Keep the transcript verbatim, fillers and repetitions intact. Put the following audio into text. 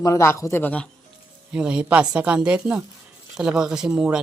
तुम्हाला दाखवते बघा. हे बघा, हे पाच सहा कांदे आहेत ना, त्याला बघा कसे मोड.